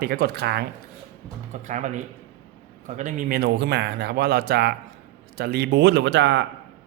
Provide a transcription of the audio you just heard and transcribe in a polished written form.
ติก็กดค้าง กดค้างแบบนี้ ก็จะมีเมนูขึ้นมานะครับ ว่าเราจะ reboot หรือว่าจะ